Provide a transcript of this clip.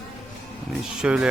Hani şöyle.